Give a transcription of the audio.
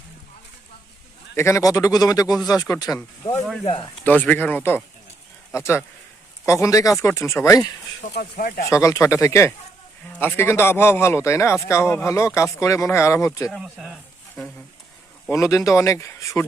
এখানে কতটুকু জমিতে কচু চাষ করছেন? 10 বিঘার মতো। আচ্ছা, কখন থেকে কাজ করছেন সবাই? সকাল 6টা থেকে। আজকে কিন্তু আবহাওয়া ভালো, তাই না? আজকে আবহাওয়া ভালো, কাজ করে মনে হয় আরাম হচ্ছে। হ্যাঁ। অন্যদিন তো অনেক সূর্য।